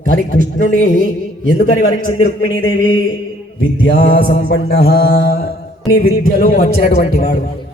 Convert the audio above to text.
కానీ కృష్ణుని ఎందుకని వరించింది రుక్మిణీదేవి? విద్యా సంపన్న, విద్యలో వచ్చినటువంటి వాడు.